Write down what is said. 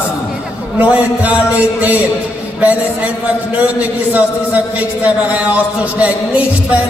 Neutralität, weil es einfach nötig ist, aus dieser Kriegstreiberei auszusteigen, nicht weil